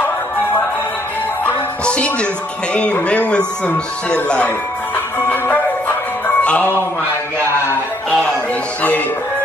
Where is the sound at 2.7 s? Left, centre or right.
Centre.